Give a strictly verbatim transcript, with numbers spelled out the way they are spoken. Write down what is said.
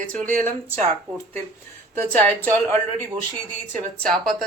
চলে এলাম চা করতে। তো চায়ের জল অলরেডি বসিয়ে দিয়েছি, এবার চা পাতা।